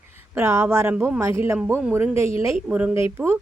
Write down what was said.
அப்புறம் ஆவாரம்பூ, மகிழம்பூ, முருங்கை இலை, முருங்கைப்பூ.